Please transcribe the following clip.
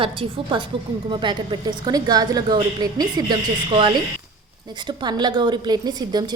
Kerchief, పసుపు కుంకుమ packet పెట్టేసుకొని గాజుల గౌరీ ప్లేట్ని సిద్ధం చేసుకోవాలి. నెక్స్ట్ పండ్ల గౌరీ ప్లేట్ని సిద్ధం.